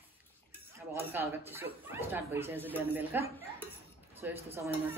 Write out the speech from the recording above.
अब हल्का हल्का चिसो स्टार्ट भइसकेको छ बिहान बेलुका। सो यस्तो समयमा।